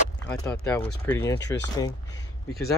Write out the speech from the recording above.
I thought that was pretty interesting because